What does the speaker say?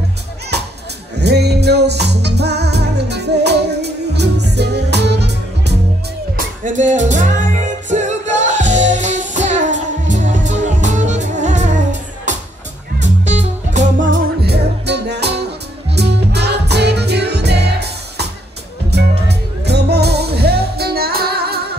Ain't no smiling faces, and they're lying to the faces. Come on, help me now. I'll take you there. Come on, help me now.